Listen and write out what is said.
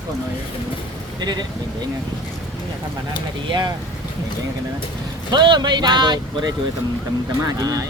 ก็หน่อยกัน เดี๋ยว เบ่งๆไง มึงอย่าทำแบบนั้นนะเดีย เบ่งๆกันนะ เพิ่มไม่ได้ บ่ได้ช่วยทำมากินนะ